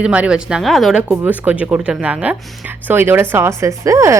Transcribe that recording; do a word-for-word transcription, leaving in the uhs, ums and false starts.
இது மாதிரி வச்சுருந்தாங்க. அதோட குபூஸ் கொஞ்சம் கொடுத்துருந்தாங்க. ஸோ இதோட சாசஸ்ஸு.